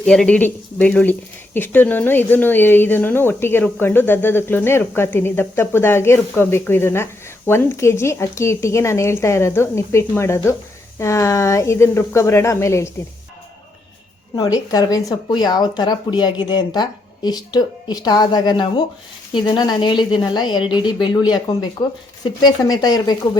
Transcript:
2 ಇಡಿ ಬೆಳ್ಳುಳ್ಳಿ ಇಷ್ಟನ್ನು ಇದನ್ನು ಒಟ್ಟಿಗೆ ರುಬ್ಕೊಂಡು ದದ್ದದಕ್ಲೂ ರುಬ್ಕೋತೀನಿ. ದಪ್ಪ ದಪ್ಪದಾಗೆ ರುಬ್ಕೊಬೇಕು ಇದನ್ನು. 1 kg ಅಕ್ಕಿ ಹಿಟ್ಟಿಗೆ ನಾನು ಹೇಳ್ತಾ ಇರೋದು ನಿಪ್ಪಿಟ್ಟು ಮಾಡೋದು. ಇದನ್ನು ರುಬ್ಕೊಬರೋಣ, ಆಮೇಲೆ ಹೇಳ್ತೀನಿ. ನೋಡಿ, ಕರ್ಬೇವಿನ ಸೊಪ್ಪು ಯಾವ ಥರ ಪುಡಿಯಾಗಿದೆ ಅಂತ. ಇಷ್ಟಾದಾಗ ನಾವು ಇದನ್ನು ನಾನು ಹೇಳಿದ್ದೀನಲ್ಲ, 2 ಇಡೀ ಬೆಳ್ಳುಳ್ಳಿ ಹಾಕ್ಕೊಬೇಕು. ಸಿಪ್ಪೆ ಸಮೇತ ಇರಬೇಕು.